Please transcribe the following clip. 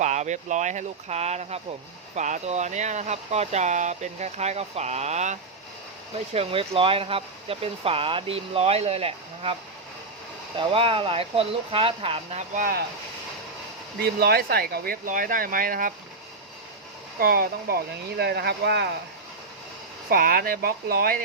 ฝาเวฟร้อยให้ลูกค้านะครับผมฝาตัวเนี้ยนะครับก็จะเป็นคล้ายๆกับฝา ไม่เชิงเวฟร้อยนะครับ จะเป็นฝาดีมร้อยเลยแหละนะครับ แต่ว่าหลายคนลูกค้าถามนะครับว่า ดีมร้อยใส่กับเวฟร้อยได้ไหมนะครับ ก็ต้องบอกอย่างนี้เลยนะครับว่า ฝาในบล็อกร้อย